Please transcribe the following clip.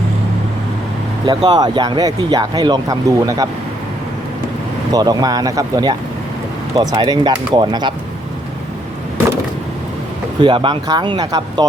แล้วก็อย่างแรกที่อยากให้ลองทำดูนะครับ ถอดออกมานะครับตัวเนี้ย ถอดสายแรงดันก่อนนะครับ เผื่อบางครั้งนะครับตอน